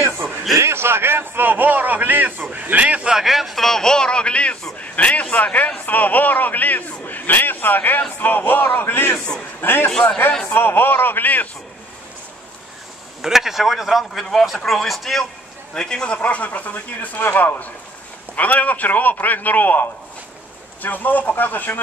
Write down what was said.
Лісагентство ворог лісу! Лісагентство ворог лісу! Лісагентство ворог лісу! Лісагентство ворог лісу! Лісагентство ворог лісу! До речі, сьогодні зранку відбувався круглий стіл, на який ми запрошували представників лісової галузі. Вони його вчергово проігнорували. Чим знову показує, що вони